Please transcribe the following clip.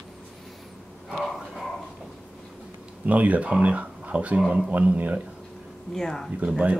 Now you have how many housing? One only, right? Yeah. You got to buy.